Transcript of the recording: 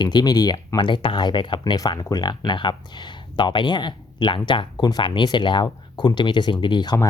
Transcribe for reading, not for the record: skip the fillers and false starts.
สิ่งที่ไม่ดีอ่ะมันได้ตายไปกับในฝันคุณแล้วนะครับ ต่อไปเนี้ยหลังจากคุณฝันนี้เสร็จแล้ว คุณจะมีแต่สิ่งดีๆเข้ามา